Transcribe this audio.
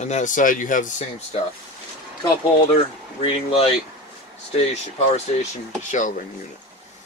On that side you have the same stuff. Cup holder, reading light, station, power station, shelving unit.